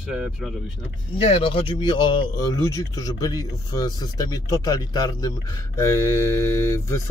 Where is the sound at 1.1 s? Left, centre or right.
Left.